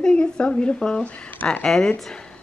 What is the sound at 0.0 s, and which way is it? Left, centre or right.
Speech, centre.